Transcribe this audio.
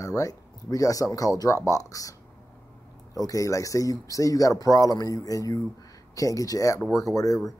All right, we got something called Dropbox. Okay, like say you got a problem and you can't get your app to work or whatever.